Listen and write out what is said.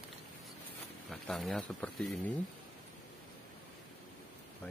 Batangnya seperti ini.